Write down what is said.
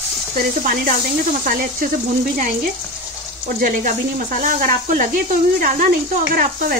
इस तरह से पानी डाल देंगे तो मसाले अच्छे से भुन भी जाएंगे और जलेगा भी नहीं मसाला। अगर आपको लगे तो भी डालना, नहीं तो अगर आपका वैसे।